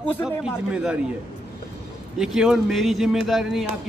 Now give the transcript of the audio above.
सबकी जिम्मेदारी है, ये केवल मेरी जिम्मेदारी नहीं, आपकी।